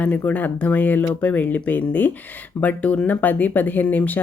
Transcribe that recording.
అని కూడా అర్థమయ్యే లోపే వెళ్ళిపోయింది. బట్ ఉన్న 10-15 నిమిషాలు.